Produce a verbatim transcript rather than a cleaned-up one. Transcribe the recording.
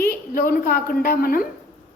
లోను కాకుండా మనం.